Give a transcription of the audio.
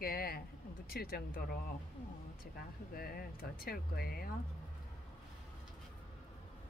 묻힐 정도로 제가 흙을 더 채울 거예요.